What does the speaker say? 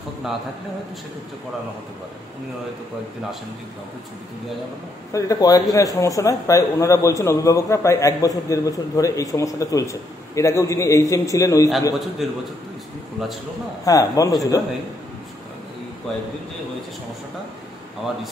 শিক্ষক না থাকলে হয়তো সেক্ষেত্রে করানো হতে পারে। উনি হয়তো কয়েকদিন আসেননি, কাউকে ছুটি তো দেওয়া যাবে না। স্যার, এটা কয়েকদিনের সমস্যা নয়, প্রায় ওনারা বলছেন অভিভাবকরা প্রায় 1 বছর 1.5 বছর ধরে এই সমস্যাটা চলছে। এর আগেও যিনি HM ছিলেন ওই 1 বছর 1.5 বছর তো স্কুল খোলা ছিল না। হ্যাঁ, বন্ধ ছিল। নেই। সুতরাং এই কয়েকদিন যে হয়েছে সমস্যাটা আমার।